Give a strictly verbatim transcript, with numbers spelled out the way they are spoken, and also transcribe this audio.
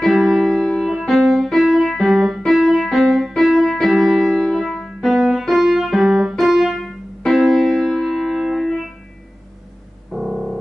(no speech)